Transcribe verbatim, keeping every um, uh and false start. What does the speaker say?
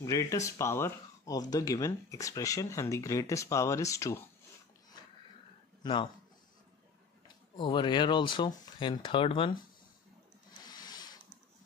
Greatest power of the given expression, and the greatest power is two. Now over here also in third one,